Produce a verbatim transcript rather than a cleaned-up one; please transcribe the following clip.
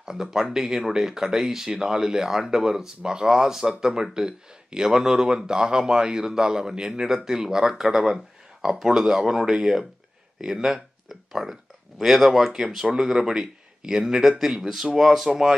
அந்த பண்டிகையினுடைய கடைசி நாளிலே ஆண்டவர் மகா சத்தமிட்டு, எவனொருவன் தாகமாயிருந்தால் அவன் என்னிடத்தில் வரக்கடவன், அப்பொழுது அவனுடைய என்ன வேத வாக்கியம் சொல்லுகிறபடி என்னிடத்தில் விசுவாசமாய்.